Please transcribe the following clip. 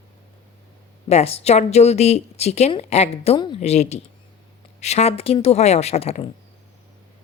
ব্যাস, চটজলদি চিকেন একদম রেডি। স্বাদ কিন্তু হয় অসাধারণ।